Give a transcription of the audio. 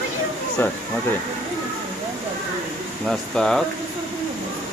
Саш, смотри. На старт.